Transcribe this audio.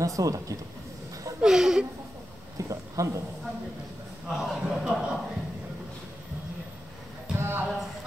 なそうだけど。てか、ハンド。